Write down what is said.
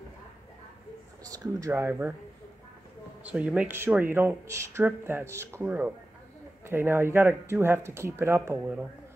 Screwdriver. So you make sure you don't strip that screw. Okay, now you do have to keep it up a little.